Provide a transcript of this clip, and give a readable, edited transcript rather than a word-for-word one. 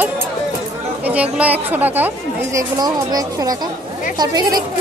এই যেগুলো 100 টাকা, এই যেগুলো হবে 100 টাকা। তারপরে এখানে।